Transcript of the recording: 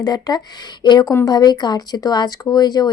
ওয়েদারটা এরকমভাবেই কাটছে। তো আজকেও ওই যে।